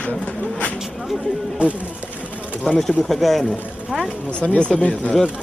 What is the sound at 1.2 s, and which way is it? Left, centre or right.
Speech, right.